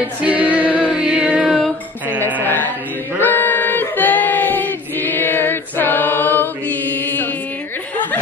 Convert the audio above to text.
To you. Happy birthday, dear Toby. So scared.